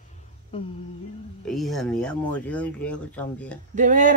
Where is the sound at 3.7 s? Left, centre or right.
Right.